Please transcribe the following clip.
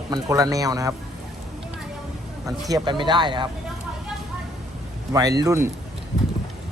มันคนละแนวนะครับ มันเทียบกันไม่ได้นะครับ วัยรุ่น